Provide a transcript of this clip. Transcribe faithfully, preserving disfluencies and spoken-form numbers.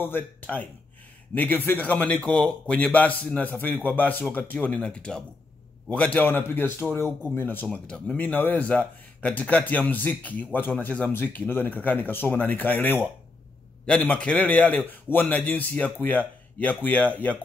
The time. Nikifika kama niko kwenye basi, nasafiri kwa basi, wakati huo nina kitabu. Wakati hao wanapiga story huku, mimi nasoma kitabu. Mimi naweza katikati ya mziki, watu wanacheza mziki, naweza nikakaa nikasoma na nikaelewa. Yaani makelele yale huwa na jinsi ya kuya ya kuya ya.